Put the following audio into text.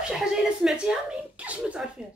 شي حاجة الا سمعتيها ما يمكنش ما تعرفيهاش.